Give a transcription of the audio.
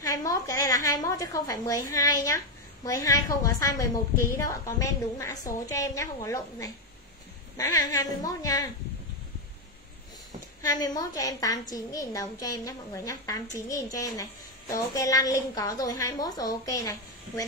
21, cái này là 21 chứ không phải 12 nhá. 12 không có size 11 kg đâu ạ. Comment đúng mã số cho em nhá, không có lộn này. Mã hàng 21 nha. 21 cho em 89.000 đồng cho em nhá mọi người nhá. 89.000 cho em này. Rồi ok, Lan Linh có rồi, 21 rồi ok này. Nguyễn.